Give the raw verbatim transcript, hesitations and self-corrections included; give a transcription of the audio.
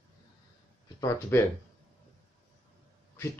في تروح تبان في.